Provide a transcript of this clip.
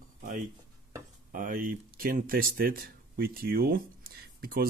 I can test it with you because